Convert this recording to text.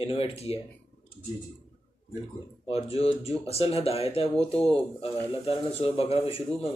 Innovate किया है। जी जी बिल्कुल। और जो जो असल हदायत है वो तो अल्लाह ताला ने सूरह बकरा में शुरू में।